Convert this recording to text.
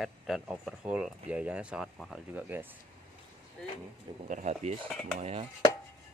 Dan overhaul, biayanya sangat mahal juga guys. Ini udah bongkar habis semuanya.